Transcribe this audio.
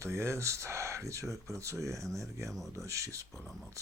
To jest. Wiecie, jak pracuje energia młodości z pola mocy.